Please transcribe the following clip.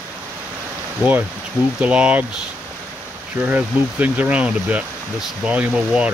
Boy, it's moved the logs. Sure has moved things around a bit, this volume of water.